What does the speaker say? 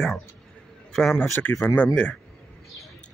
فاهم العفسة كيف؟ الماء مليح.